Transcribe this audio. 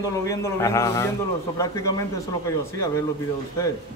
Viéndolo, viéndolo, viéndolo, viéndolo. Eso, prácticamente eso es lo que yo hacía, ver los videos de ustedes.